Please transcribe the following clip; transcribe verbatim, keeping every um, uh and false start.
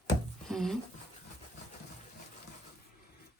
Hm.